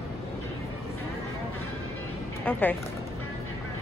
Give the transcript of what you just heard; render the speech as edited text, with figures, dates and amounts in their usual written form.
Okay.